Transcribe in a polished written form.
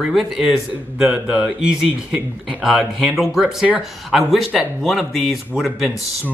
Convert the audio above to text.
With is the easy handle grips here. I wish that one of these would have been smaller.